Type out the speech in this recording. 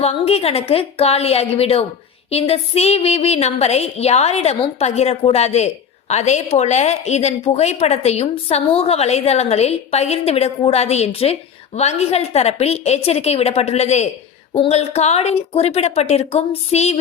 வங்கி கணக்கு காலியாகிவிடும். இந்த CVV நம்பரை யாரிடமும் பகிரக்கூடாது. அதே போல இதன் புகைப்படத்தையும் சமூக வலைதளங்களில் பகிர்ந்துவிடக்கூடாது என்று வங்கிகள் தரப்பில் எச்சரிக்கை விடப்பட்டுள்ளது. உங்கள் கார்டில் குறிப்பிடப்பட்டிருக்கும்